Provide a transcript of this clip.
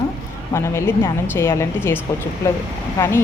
మనం వెళ్ళి ధ్యానం చేయాలంటే చేసుకోవచ్చు. కానీ.